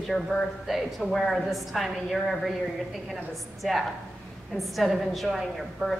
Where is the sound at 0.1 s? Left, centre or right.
Centre.